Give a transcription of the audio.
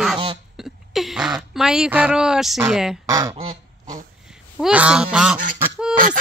Мои хорошие. Гусенька.